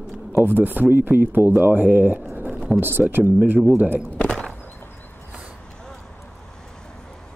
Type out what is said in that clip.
Of the three people that are here on such a miserable day.